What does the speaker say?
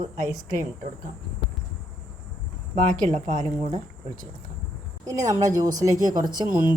Ice cream ഇട്ട് കൊടുക്കാം. ബാക്കിയുള്ള പാലും കൂടെ ഒഴിച്ച് കൊടുക്കാം. ഇനി നമ്മുടെ ജ്യൂസിലേക്ക് കുറച്ച് മുന്തിരി.